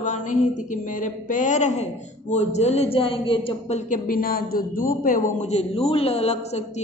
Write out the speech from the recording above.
नहीं थी कि मेरे पैर है वो जल जाएंगे चप्पल के बिना, जो धूप है वो मुझे लू लग सकती।